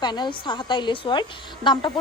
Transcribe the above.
Panel, হাতায় less work. দামটা।